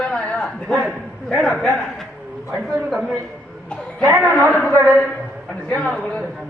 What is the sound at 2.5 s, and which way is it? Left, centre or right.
Speech, centre.